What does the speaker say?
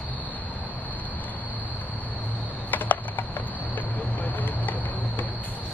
(no speech)